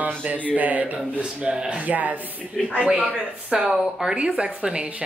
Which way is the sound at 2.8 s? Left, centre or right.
Right.